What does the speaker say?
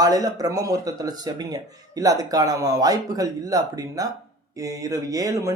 காலையில் பிரம்ம முகூர்த்தத்தில் செபிங்க. இல்லை அதுக்கான வாய்ப்புகள் இல்லை அப்படின்னா இரவு 7 மணி.